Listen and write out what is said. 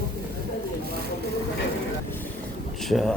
자.